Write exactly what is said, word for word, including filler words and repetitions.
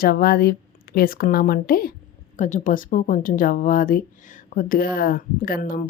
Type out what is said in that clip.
జవ్వాది వేసుకున్నామంటే కొంచెం పసుపు, కొంచెం జవ్వాది, కొద్దిగా గంధం.